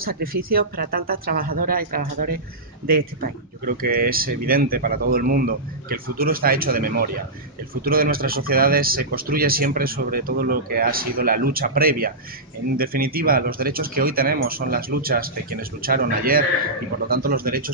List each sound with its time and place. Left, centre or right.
0.0 s speech: right